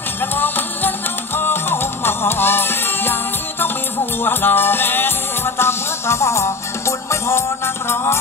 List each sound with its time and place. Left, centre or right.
0.2 s music: left